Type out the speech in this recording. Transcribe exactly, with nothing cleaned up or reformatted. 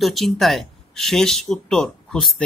চিন্তায় শেষ উত্তর খুঁজতে।